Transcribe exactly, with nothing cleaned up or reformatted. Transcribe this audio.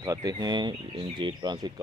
दिखाते हैं इन Z plants.